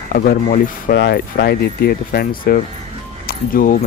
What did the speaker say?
अगर मौली फ्राई देती है तो फ्रेंड्स जो।